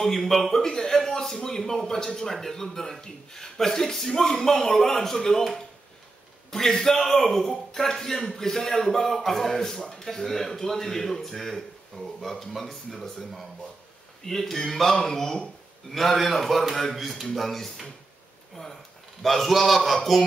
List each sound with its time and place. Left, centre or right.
0.0 s a man's voice: centre
6.7 s a man's voice: centre
19.2 s a man's voice: centre